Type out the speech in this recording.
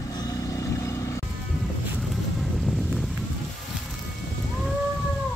(no speech)